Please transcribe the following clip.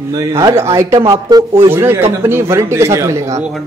हर item आपको original company warranty के साथ मिलेगा। वो।